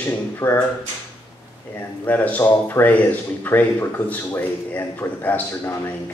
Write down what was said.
In prayer, and let us all pray as we pray for Kutsuwe and for the Pastor Nana.